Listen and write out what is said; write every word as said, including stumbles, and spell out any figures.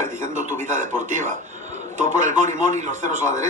Desperdiciando tu vida deportiva. Todo por el money money, los ceros a la derecha.